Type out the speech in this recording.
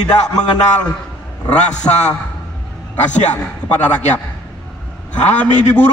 Tidak mengenal rasa kasihan kepada rakyat. Kami diburu.